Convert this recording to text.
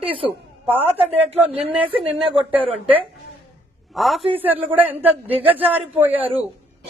పాత డేట్ లో నిన్నేసి నిన్నే కొట్టారు అంటే ఆఫీసర్లు కూడా ఎంత దిగజారిపోయారు.